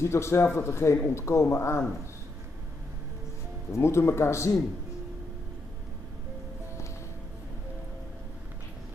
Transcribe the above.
Ziet toch zelf dat er geen ontkomen aan is. We moeten elkaar zien.